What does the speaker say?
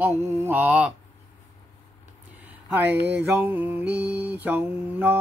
Moo os. Hais zoo li xyoo no.